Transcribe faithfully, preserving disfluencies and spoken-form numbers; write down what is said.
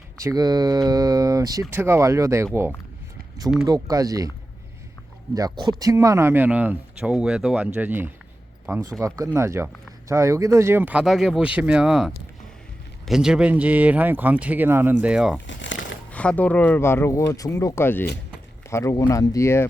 지금 시트가 완료되고 중도까지 이제 코팅만 하면은 저 위에도 완전히 방수가 끝나죠. 자, 여기도 지금 바닥에 보시면 벤질벤질한 광택이 나는데요. 하도를 바르고 중도까지 바르고 난 뒤에.